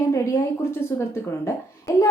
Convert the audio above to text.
റെഡിയായി കുറച്ച് സുഹൃത്തുക്കളുണ്ട്. എല്ലാ.